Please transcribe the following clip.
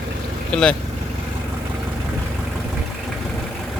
ขึ้นเลย